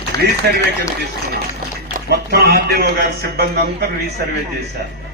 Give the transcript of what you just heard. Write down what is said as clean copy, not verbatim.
Resurvey కింద తీసుకున్నాం. మొత్తం ఆర్డీఓ గారి సిబ్బంది అంతా రీసర్వే చేశారు.